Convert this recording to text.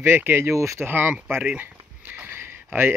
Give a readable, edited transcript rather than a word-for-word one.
Vegejuustohampparin. Ai.